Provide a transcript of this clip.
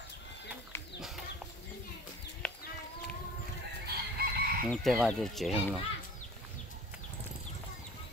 Tej vaj tej tsev no.